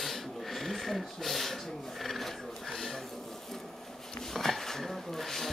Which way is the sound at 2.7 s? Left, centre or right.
Centre.